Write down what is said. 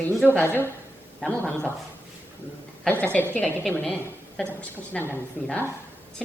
인조 가죽, 나무 방석. 가죽 자체에 두께가 있기 때문에 살짝 폭신폭신한 감이 있습니다.